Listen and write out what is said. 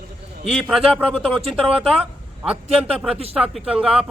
ఈ ప్రజాప్రభుత్వం వచ్చిన తర్వాత అత్యంత ప్రతిష్టాత్మకంగా.